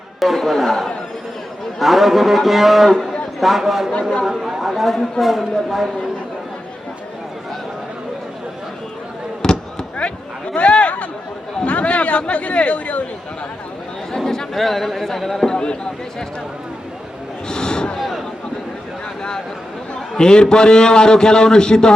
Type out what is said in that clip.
খেলা আরো যদি কেউ ছাগল গরু আগাদিতে হইলে বাইরে। এরপরে আরো খেলা অনুষ্ঠিত।